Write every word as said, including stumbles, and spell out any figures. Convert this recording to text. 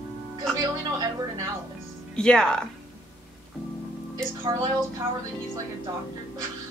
Because we only know Edward and Alice. Yeah. Is Carlisle's power that he's like a doctor?